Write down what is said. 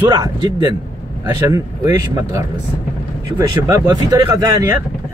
بسرعة جدا عشان ويش ما تغرز. شوف يا شباب، وفي طريقه ثانية.